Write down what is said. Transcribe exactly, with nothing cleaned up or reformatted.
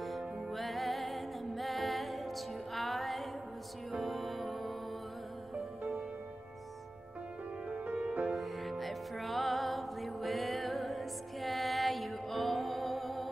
When I met you, I was yours. I probably will scare you off.